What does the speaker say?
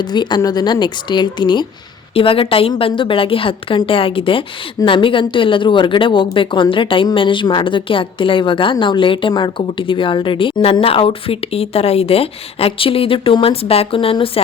ಅನ್ನೋದನ್ನು ನೆಕ್ಸ್ಟ್ ಹೇಳ್ತೀನಿ. ಇವಾಗ ಟೈಮ್ ಬಂದು ಬೆಳಗ್ಗೆ 10 ಗಂಟೆ ಆಗಿದೆ. ನಮಗಂತೂ ಎಲ್ಲಾದರೂ ಹೊರಗಡೆ ಹೋಗಬೇಕು ಅಂದರೆ ಟೈಮ್ ಮ್ಯಾನೇಜ್ ಮಾಡೋದಕ್ಕೆ ಆಗ್ತಿಲ್ಲ. ಇವಾಗ ನಾವು ಲೇಟೇ ಮಾಡ್ಕೊಬಿಟ್ಟಿದ್ದೀವಿ ಆಲ್ರೆಡಿ. ನನ್ನ ಔಟ್ಫಿಟ್ ಈ ಥರ ಇದೆ. ಆ್ಯಕ್ಚುಲಿ ಇದು 2 ಮಂತ್ಸ್ ಬ್ಯಾಕು ನಾನು.